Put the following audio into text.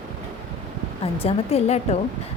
അഞ്ചാമത്തെ അല്ല കേട്ടോ.